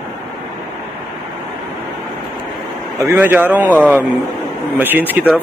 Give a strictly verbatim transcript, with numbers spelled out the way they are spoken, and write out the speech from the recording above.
अभी मैं जा रहा हूँ मशीन्स की तरफ।